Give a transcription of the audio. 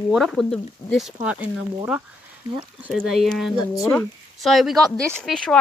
Water, put this part in the water. Yep. So they are in the water. Two. So we got this fish right.